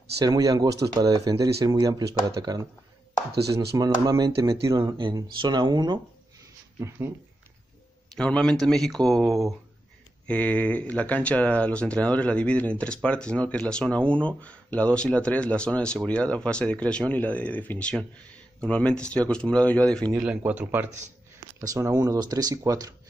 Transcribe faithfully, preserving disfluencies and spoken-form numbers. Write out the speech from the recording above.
Ser muy angostos para defender y ser muy amplios para atacar, ¿no? Entonces normalmente me tiro en, en zona uno. Uh-huh. Normalmente en México eh, la cancha los entrenadores la dividen en tres partes, ¿no? Que es la zona uno, la dos y la tres, la zona de seguridad, la fase de creación y la de definición. Normalmente estoy acostumbrado yo a definirla en cuatro partes. La zona uno, dos, tres y cuatro.